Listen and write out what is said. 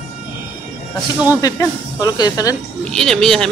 Así como un pipián, solo que diferente. Mire, mire.